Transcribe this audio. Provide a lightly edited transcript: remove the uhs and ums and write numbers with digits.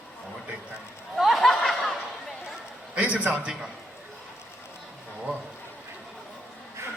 โอ้เด็กจัง อายุ13จริงเหรอ โอ้